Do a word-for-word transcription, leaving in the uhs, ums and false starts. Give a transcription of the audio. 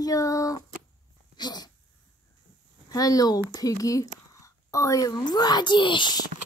Hello. Hello, Piggy. I am Radish.